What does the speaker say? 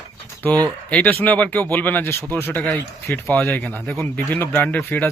তো এইটা শুনে আবার কেউ বলবে না যে 1700 টাকায় ফিড পাওয়া যায় কিনা। দেখুন বিভিন্ন ব্র্যান্ডের ফিড।